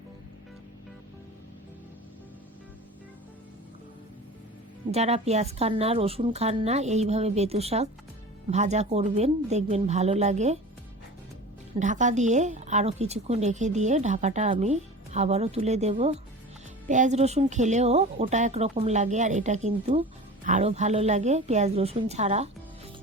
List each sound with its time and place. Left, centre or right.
4.9 s speech: centre
11.8 s speech: right